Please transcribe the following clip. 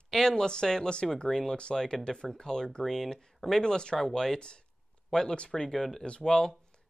And let's see what green looks like, a different color green, or maybe let's try white. White looks pretty good as well.